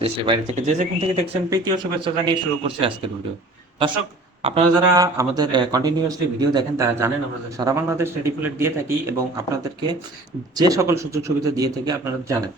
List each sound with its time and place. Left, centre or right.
0.0 s speech: right
1.5 s a man's voice: centre
10.5 s a man's voice: centre